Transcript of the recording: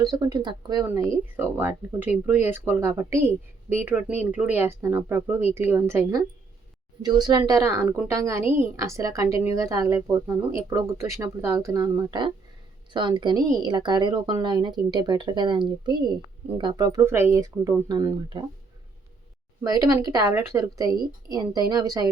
కొంచెం తక్కువే ఉన్నాయి. సో వాటిని కొంచెం ఇంప్రూవ్ చేసుకోవాలి కాబట్టి బీట్రూట్ని ఇంక్లూడ్ చేస్తాను అప్పుడప్పుడు, వీక్లీ వన్స్ అయినా. జ్యూస్లు అంటారా అనుకుంటాం కానీ అసలు కంటిన్యూగా తాగలేకపోతున్నాను, ఎప్పుడో గుర్తొచ్చినప్పుడు తాగుతున్నాను అనమాట. సో అందుకని ఇలా కర్రీ రూపంలో అయినా తింటే బెటర్ కదా అని చెప్పి ఇంకా అప్పుడప్పుడు ఫ్రై చేసుకుంటూ ఉంటున్నాను అనమాట. బయట మనకి ట్యాబ్లెట్స్ దొరుకుతాయి, ఎంతైనా అవి సైడ్.